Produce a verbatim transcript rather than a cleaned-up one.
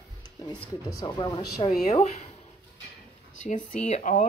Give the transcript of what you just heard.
Let me scoot this over. I wanna show you. So you can see all